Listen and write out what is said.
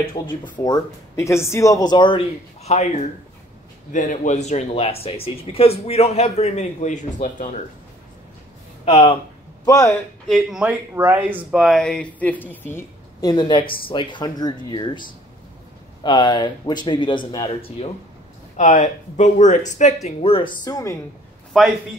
I told you before, because the sea level is already higher than it was during the last ice age, because we don't have very many glaciers left on Earth. But it might rise by 50 feet in the next, like, 100 years, which maybe doesn't matter to you. But we're assuming 5 feet.